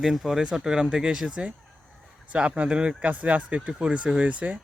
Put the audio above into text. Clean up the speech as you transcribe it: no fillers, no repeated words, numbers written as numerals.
দিন পরে চট্টগ্রাম থেকে এসেছে। তো আপনাদের কাছে আজকে একটু পরিচয় হয়েছে।